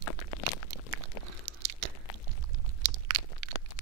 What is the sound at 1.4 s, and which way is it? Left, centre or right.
Biting, right.